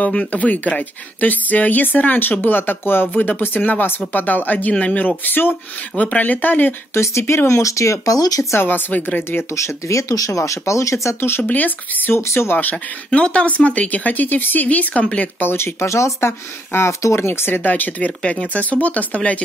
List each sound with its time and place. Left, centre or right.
0.1 s speech: left
3.1 s speech: left
6.9 s speech: left
8.6 s speech: left
9.6 s speech: left
11.1 s speech: left
11.4 s speech: left
12.2 s speech: left
12.7 s speech: left
15.5 s speech: left